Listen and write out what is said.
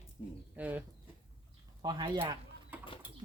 เออ พอหายอยาก